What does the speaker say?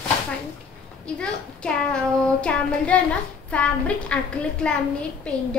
Fine. ഇത് ക്യാമലിന്റെ തന്നെ fabric acrylic laminate paint.